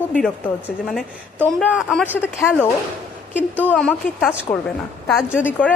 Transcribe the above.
খুব বিরক্ত হচ্ছে যে মানে তোমরা আমার সাথে খেলো কিন্তু আমাকে টাচ করবে না, টাচ যদি করে।